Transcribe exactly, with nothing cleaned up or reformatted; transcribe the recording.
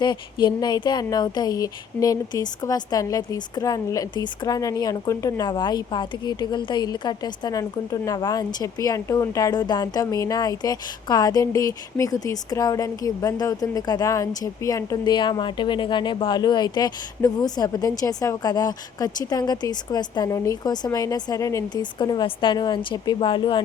ఎన్నైతే అన్ని అవుతాయి, నేను తీసుకువస్తానులే, తీసుకురానులే తీసుకురానని అనుకుంటున్నావా, ఈ పాతిక ఇటుకలతో ఇల్లు కట్టేస్తాను అనుకుంటున్నావా అని చెప్పి అంటూ ఉంటాడు. దాంతో మీనా అయితే కాదండి, మీకు తీసుకురావడానికి ఇబ్బంది అవుతుంది కదా అని చెప్పి అంటుంది. ఆ మాట వినగానే బాలు అయితే నువ్వు శపథం చేసావు కదా, ఖచ్చితంగా తీసుకువస్తాను, నీకోసమైనా సరే నేను తీసుకొని వస్తాను అని చెప్పి బాలు.